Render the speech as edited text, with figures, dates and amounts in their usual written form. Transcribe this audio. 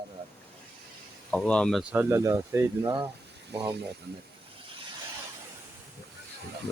Allahümme salli ala seyyidina Muhammed.